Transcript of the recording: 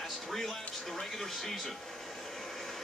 Last 3 laps of the regular season.